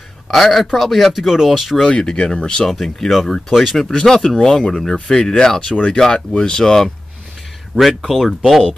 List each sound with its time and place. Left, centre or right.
0.3 s speech: centre
2.0 s speech: centre
2.6 s speech: centre
8.1 s speech: centre